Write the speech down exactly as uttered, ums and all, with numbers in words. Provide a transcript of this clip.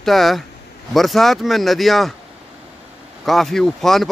है। बरसात में नदियां काफ़ी उफान।